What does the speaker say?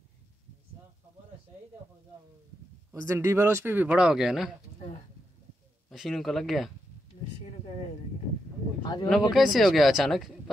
उस दिन D Bloch पे भी बड़ा हो गया ना? हाँ। मशीनों का लग गया। मशीन का नहीं लगा। ना, वो कैसे हो गया अचानक?